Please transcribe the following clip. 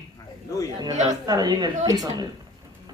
En el altar, ahí en el piso.